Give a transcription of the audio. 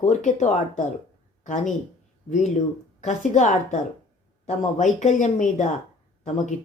కోరికతో ఆడతారు. కానీ వీళ్ళు కసిగా ఆడతారు. తమ వైకల్యం మీద తమకి.